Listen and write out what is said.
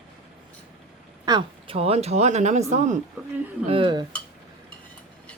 อ้าวช้อนช้อนอันนั้นมันส้อม เออ